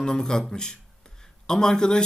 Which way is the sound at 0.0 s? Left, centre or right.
Centre.